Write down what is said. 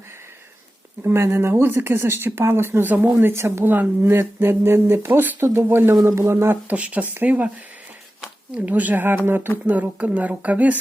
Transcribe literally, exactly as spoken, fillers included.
У мене на гудзики защіпалось, ну замовниця була не, не, не, не просто довольна, вона була надто щаслива. Дуже гарно тут на, рук, на рукави.